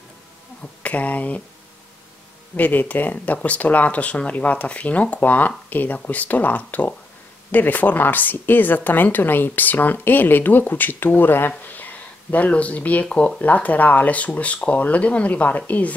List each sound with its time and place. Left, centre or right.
0.8 s speech: left
2.5 s speech: left